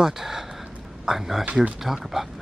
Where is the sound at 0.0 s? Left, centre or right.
Centre.